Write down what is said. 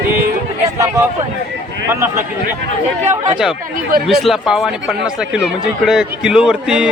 ते 20ला पाव, 50ला किलो. अच्छा, 20ला पाव आणि 50ला किलो, म्हणजे इकडे किलोवरती.